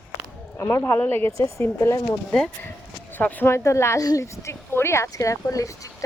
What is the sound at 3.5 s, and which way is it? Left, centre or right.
Speech, left.